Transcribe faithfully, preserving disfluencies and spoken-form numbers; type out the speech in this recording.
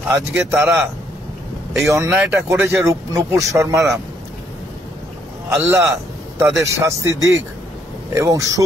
আজকে তারা এই অন্যায়টা করেছে নূপুর শর্মারা, আল্লাহ তাদের শাস্তি দিক এবং।